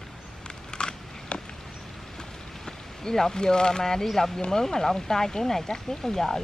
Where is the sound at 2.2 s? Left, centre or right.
Centre.